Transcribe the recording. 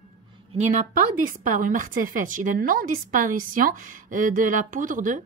يعني n'a pas disparu، ما اختفاتش. إذا non disparition de la poudre de.